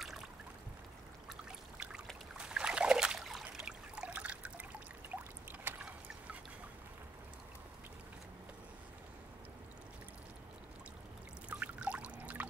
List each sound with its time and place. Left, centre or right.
1.3 s trickle: centre
2.3 s a sound: centre; by 5.8 s right
11.6 s pour: centre